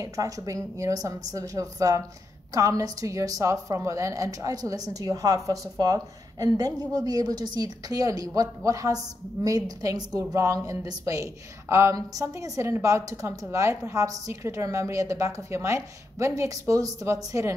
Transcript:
Try to bring, some sort of calmness to yourself from within, and try to listen to your heart first of all, and then you will be able to see clearly what has made things go wrong in this way. Something is hidden about to come to light, perhaps a secret or a memory at the back of your mind. When we expose what's hidden,